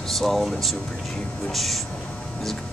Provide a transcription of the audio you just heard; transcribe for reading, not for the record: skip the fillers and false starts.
Slalom and Super G, which is